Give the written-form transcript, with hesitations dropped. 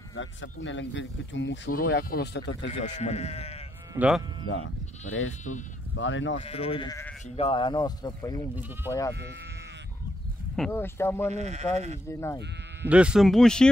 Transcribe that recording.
Dacă se pune lângă câte un mușuroi, acolo stă toată ziua și mănâncă. Da? Da. Restul, ale noastre, oile, și gaia noastră, păi umbli după ea de... Ăștia mănâncă aici de n-ai. Deci sunt buni și